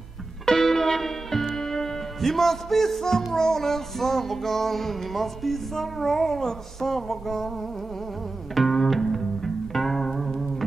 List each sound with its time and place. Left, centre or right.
0.5 s music: centre
8.5 s music: centre